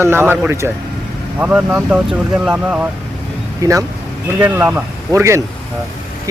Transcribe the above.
নাম আর পরিচয়? আমার নামটা হচ্ছে উর্গেন লামা। কি নাম? উর্গেন লামা। ওরগেন। হ্যাঁ।